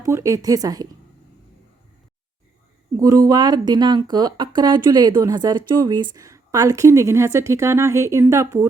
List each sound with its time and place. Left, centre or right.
0.0 s speech: centre
3.0 s speech: centre